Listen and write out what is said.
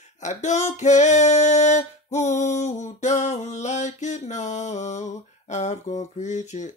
I don't care who don't like it, no. I'm gonna preach it.